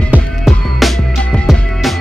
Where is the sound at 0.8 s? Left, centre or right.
Centre.